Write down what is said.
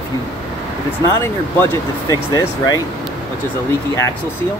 If it's not in your budget to fix this, right, which is a leaky axle seal,